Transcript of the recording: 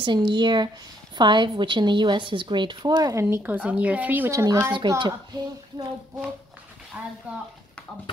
In year 5, which in the U.S. is grade 4, and Nico's in year 3, which in the U.S. is grade 2. I got a pink notebook. I got a